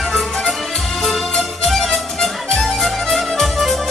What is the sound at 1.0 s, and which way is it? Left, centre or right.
Music, centre.